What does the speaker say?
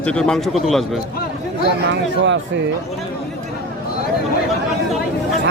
যেটার মাংস কতগুলো আসবে? মাংস আছে।